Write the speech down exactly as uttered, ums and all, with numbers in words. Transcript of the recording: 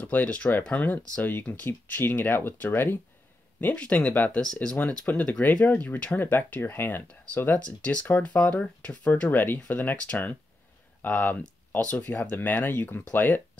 To play destroy a permanent, so you can keep cheating it out with Daretti. The interesting thing about this is when it's put into the graveyard, you return it back to your hand. So that's discard fodder to, for Daretti for the next turn. Um, also, if you have the mana, you can play it.